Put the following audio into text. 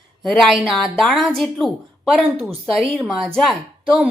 રાઈના દાણા જેટલું, પરંતુ શરીરમાં જાય તો.